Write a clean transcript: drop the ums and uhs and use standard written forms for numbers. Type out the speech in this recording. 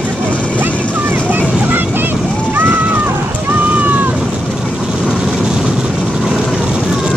Take your corner, take your.